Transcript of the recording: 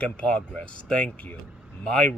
In progress. Thank you. My.